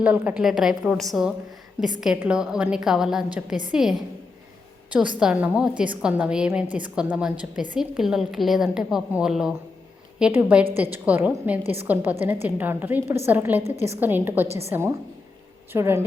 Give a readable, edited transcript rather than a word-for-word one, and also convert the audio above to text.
పిల్లలకి అట్లే dry fruits, బిస్కెట్లు అవన్నీ కావాలా అని చెప్పేసి చూస్తున్నాము. తీసుకుందాం, ఏమేమి తీసుకుందాం అని చెప్పేసి పిల్లలకి. లేదంటే పాపం వాళ్ళు ఎటు బయట తెచ్చుకోరు, మేము తీసుకొని పోతేనే తింటూ ఉంటారు. ఇప్పుడు సరుకులు అయితే తీసుకొని ఇంటికి వచ్చేసాము. చూడండి.